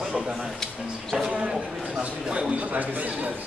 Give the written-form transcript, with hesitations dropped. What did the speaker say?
Well organized. Some operating Abuja.